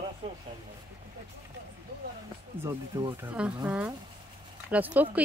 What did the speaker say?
Сзади вот. Ага. Ростовка.